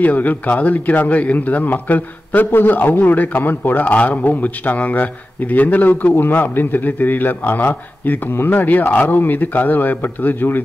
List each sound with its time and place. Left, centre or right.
0.0 s a man's voice: left